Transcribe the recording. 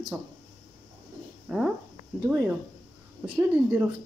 ها دويو. وشنو غادي نديرو في؟